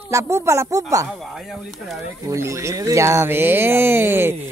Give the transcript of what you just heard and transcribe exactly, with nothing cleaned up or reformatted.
La pupa, la pupa. Ah, vaya, Julito, ya ve que Julito, ya ve.